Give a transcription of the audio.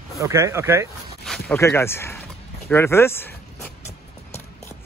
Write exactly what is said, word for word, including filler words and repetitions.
Okay, okay. Okay, guys, you ready for this?